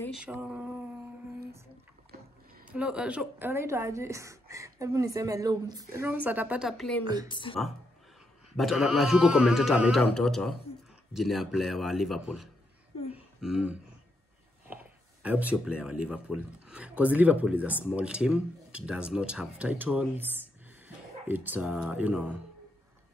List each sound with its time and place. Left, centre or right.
0.0 s speech: centre
2.7 s speech: centre
7.2 s speech: centre
8.5 s speech: centre
13.1 s a sound: centre
14.7 s speech: centre
21.5 s speech: centre